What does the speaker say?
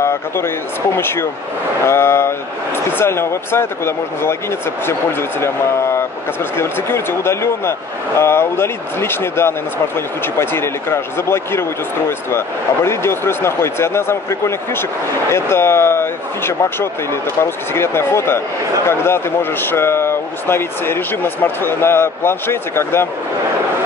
Который с помощью специального веб-сайта, куда можно залогиниться всем пользователям Kaspersky Tablet Security, удаленно удалить личные данные на смартфоне в случае потери или кражи, заблокировать устройство, определить, где устройство находится. И одна из самых прикольных фишек — это фича Mugshot, или это по-русски секретное фото, когда ты можешь установить режим на планшете, когда